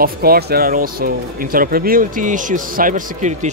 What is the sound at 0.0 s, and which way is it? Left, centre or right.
Speech, right.